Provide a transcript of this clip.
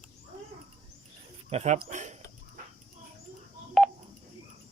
นะครับ